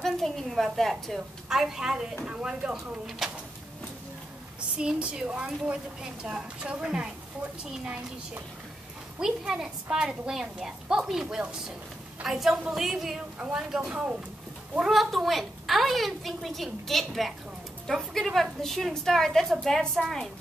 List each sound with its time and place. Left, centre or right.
0.0 s a woman's voice: centre
4.7 s a woman's voice: centre
9.2 s a woman's voice: centre